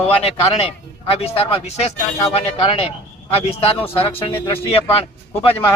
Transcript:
હોવાને કારણે, આ વિસ્તારમાં વિશેષ કાંટ આવવાને કારણે આ વિસ્તારનું સંરક્ષણની દ્રષ્ટિએ પણ ખૂબ જ.